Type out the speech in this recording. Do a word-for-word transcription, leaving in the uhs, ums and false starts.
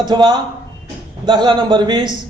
અથવા દાખલા નંબર વીસ.